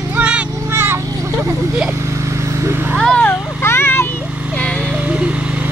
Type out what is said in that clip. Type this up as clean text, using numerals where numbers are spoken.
Oh, hi.